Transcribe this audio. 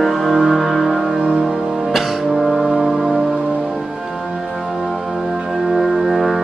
(no speech)